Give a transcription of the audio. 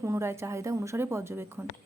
পুনরায় চাহিদা অনুসারে পর্যবেক্ষণ।